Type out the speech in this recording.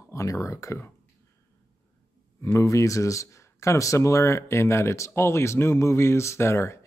on your Roku. Movies is kind of similar in that it's all these new movies that are